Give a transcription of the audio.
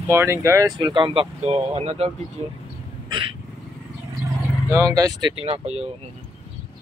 Morning guys, welcome back to another video. Ngayon guys, titingnan ko yung